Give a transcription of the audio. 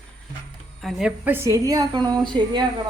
എപ്പം ശരിയാക്കണോ ശരിയാക്കണോ.